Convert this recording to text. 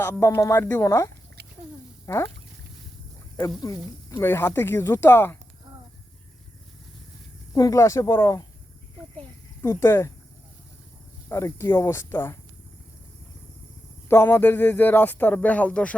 আব্বা আম্মা মার দিব না? হ্যাঁ, এই হাতে কি জুতা? কোন ক্লাসে পড়ো? টুতে। আরে কি অবস্থা! তো আমাদের যে যে রাস্তার বেহাল দশা।